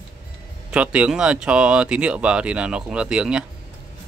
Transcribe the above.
Cho tiếng, cho tín hiệu vào thì là nó không ra tiếng nhá.